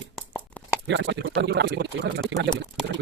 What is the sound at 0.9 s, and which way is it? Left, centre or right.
Speech, right.